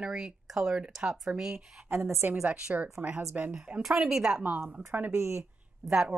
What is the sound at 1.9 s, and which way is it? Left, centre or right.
Speech, right.